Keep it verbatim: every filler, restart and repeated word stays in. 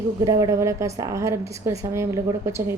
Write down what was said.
గురవడం వల్ల కాస్త ఆహారం తీసుకునే సమయంలో కూడా కొంచెం.